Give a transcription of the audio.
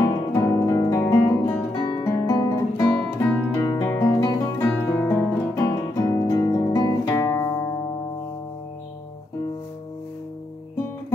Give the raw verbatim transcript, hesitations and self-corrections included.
(no speech)